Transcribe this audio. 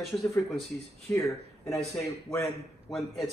I choose the frequencies here, and I say when it's